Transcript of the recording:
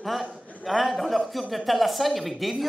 Hein, dans leur cure de Thalassa, il y avait que des vieux.